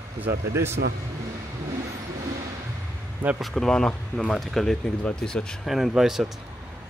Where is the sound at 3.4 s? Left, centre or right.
Centre.